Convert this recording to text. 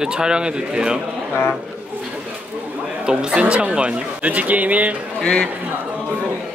촬영해도 돼요? 아. 너무 센치한 거 아니야? 눈치 게임 1. 1.